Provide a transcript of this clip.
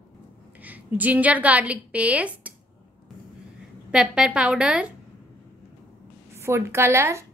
ginger garlic paste, pepper powder, food colour.